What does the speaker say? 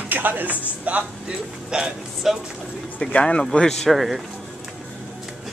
Gotta stop doing that. It's so funny. The guy in the blue shirt.